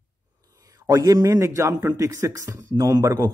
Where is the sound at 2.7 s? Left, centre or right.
Right.